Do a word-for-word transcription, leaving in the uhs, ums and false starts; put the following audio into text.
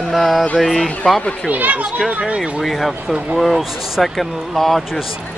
And uh, they barbecue it. It's good. Okay, we have the world's second largest.